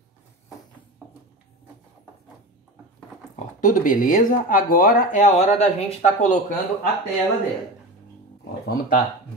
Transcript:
Ó, tudo beleza? Agora é a hora da gente tá colocando a tela dela. Ó, vamos tá